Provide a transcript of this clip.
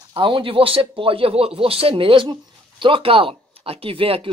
Aonde você pode, você mesmo, trocar, ó. Aqui vem aqui.